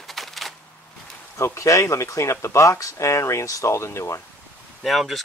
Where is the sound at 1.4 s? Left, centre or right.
Left.